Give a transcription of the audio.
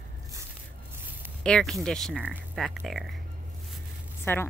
Air conditioner back there. So I don't